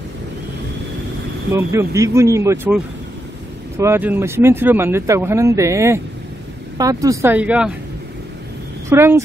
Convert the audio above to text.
뭐 미군이 뭐 도와준 뭐 시멘트로 만들었다고 하는데, 빠뚜사이가 프랑스.